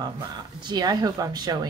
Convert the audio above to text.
Gee, I hope I'm showing.